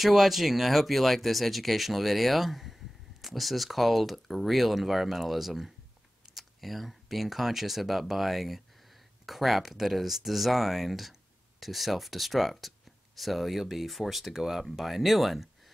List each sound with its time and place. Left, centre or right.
0.0 s speech: centre